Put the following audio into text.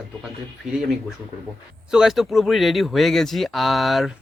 দোকান থেকে ফিরেই আমি গোসল করবো। সো গাইস, তো পুরোপুরি রেডি হয়ে গেছি। আর